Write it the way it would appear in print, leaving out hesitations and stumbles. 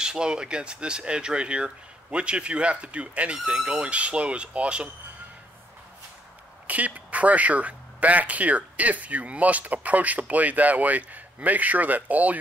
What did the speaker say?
Slow against this edge right here, which if you have to do anything, going slow is awesome. Keep pressure back here if you must approach the blade that way. Make sure that all